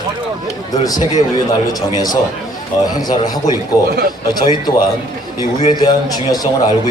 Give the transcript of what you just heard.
늘 세계 우유의 날로 정해서 행사를 하고 있고 저희 또한 이 우유에 대한 중요성을 알고.